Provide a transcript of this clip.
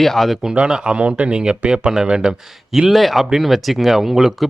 அதுக்கு உண்டான அமௌண்ட்டை நீங்கள் பே பண்ண வேண்டும். இல்லை அப்படின்னு வச்சுக்கோங்க, உங்களுக்கு.